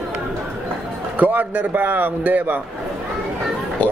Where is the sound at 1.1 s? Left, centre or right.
Right.